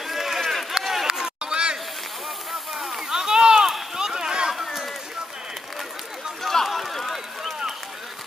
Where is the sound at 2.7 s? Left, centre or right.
Centre.